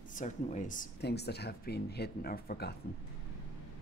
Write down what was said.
Certain ways, things that have been hidden or forgotten.